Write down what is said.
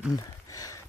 And